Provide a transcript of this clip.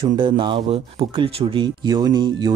ചുണ്ട്, നാവ്, പുക്കിൾ ചുഴി, യോനി.